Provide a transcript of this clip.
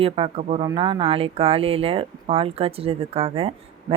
பார்க்க போகிறோம்னா, நாளை காலையில் பால் காய்ச்சுறதுக்காக.